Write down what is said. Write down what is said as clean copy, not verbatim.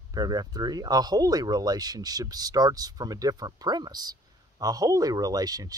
Paragraph 3, a holy relationship starts from a different premise. A holy relationship